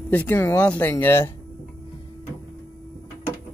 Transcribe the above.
Just give me one thing, guys.